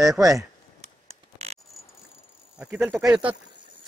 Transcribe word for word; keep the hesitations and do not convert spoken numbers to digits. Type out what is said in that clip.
Fue. Aquí está el tocayo, Tato.